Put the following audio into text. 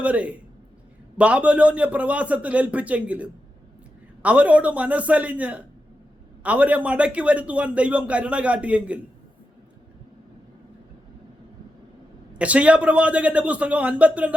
അവരെ ബാബിലോന്യ പ്രവാസത്തിൽ ഏൽപ്പിച്ചെങ്കിലും അവരോട് മനസ്സലിഞ്ഞ് അവരെ മടക്കി വരുത്തുവാൻ ദൈവം കരുണ കാട്ടിയെങ്കിൽ, യെശയ്യാ പ്രവാചകന്റെ പുസ്തകം 52-ാം.